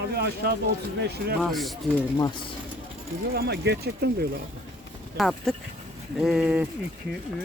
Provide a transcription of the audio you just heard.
Abi aşağıda 35 liraya koyuyor. Mas diyor mas. Güzel ama gerçekten de öyle abi. Ne yaptık? 2, 3.